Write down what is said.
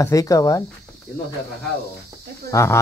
Así, cabal. Y no se ha rajado. Ajá.